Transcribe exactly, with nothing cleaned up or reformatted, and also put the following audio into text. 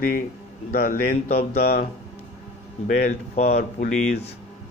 The length of the belt for pulleys.